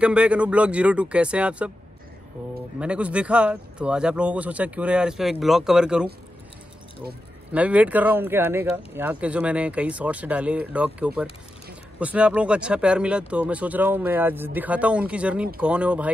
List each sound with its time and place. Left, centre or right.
0.0 s speech: centre
2.8 s speech: centre
7.5 s speech: centre